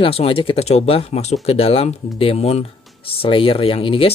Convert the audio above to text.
Langsung aja kita coba masuk ke dalam Demon Slayer yang ini guys.